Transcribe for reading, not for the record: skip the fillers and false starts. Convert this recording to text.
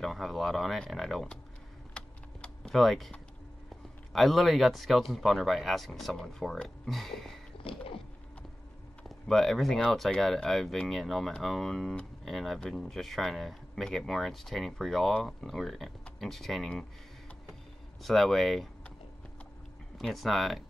Don't have a lot on it, and I don't feel like I literally got the skeleton spawner by asking someone for it. But everything else I got, I've been getting on my own, and I've been just trying to make it more entertaining for y'all, or entertaining, so that way it's not.